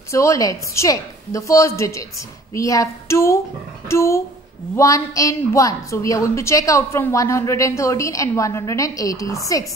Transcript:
So let's check the first digits. We have 2, 2, 1 and 1. So we are going to check out from 113 and 186.